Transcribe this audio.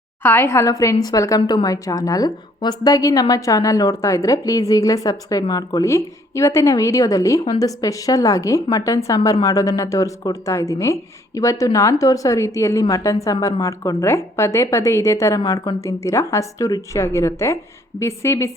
Hi, hello friends, welcome to my channel. ಹೊಸದಾಗಿ ನಮ್ಮ channel ನೋಡ್ತಾ ಇದ್ದರೆ ಪ್ಲೀಸ್ ಈಗಲೇ ಸಬ್ಸ್ಕ್ರೈಬ್ ಮಾಡ್ಕೊಳ್ಳಿ. ಇವತ್ತಿನ ವಿಡಿಯೋದಲ್ಲಿ ಒಂದು ಸ್ಪೆಷಲ್ ಆಗಿ ಮಟನ್ ಸಾಂಬಾರು ಮಾಡೋದನ್ನು ತೋರಿಸ್ಕೊಡ್ತಾ ಇದ್ದೀನಿ. ಇವತ್ತು ನಾನು ತೋರಿಸೋ ರೀತಿಯಲ್ಲಿ ಮಟನ್ ಸಾಂಬಾರು ಮಾಡಿಕೊಂಡ್ರೆ ಪದೇ ಪದೇ ಇದೇ ಥರ ಮಾಡ್ಕೊಂಡು ತಿಂತೀರಾ, ಅಷ್ಟು ರುಚಿಯಾಗಿರುತ್ತೆ. ಬಿಸಿ ಬಿಸಿ.